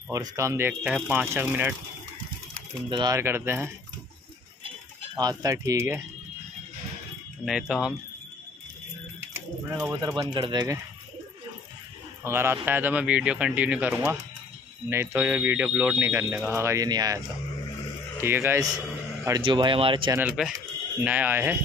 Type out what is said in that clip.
और उसका हम देखते हैं 5 मिनट इंतज़ार करते हैं, आता ठीक है, नहीं तो हम अपने कबूतर बंद कर देंगे। अगर आता है तो मैं वीडियो कंटिन्यू करूँगा, नहीं तो ये वीडियो अपलोड नहीं करने का अगर ये नहीं आया तो। ठीक है गाइस, और जो भाई हमारे चैनल पे नए आए हैं।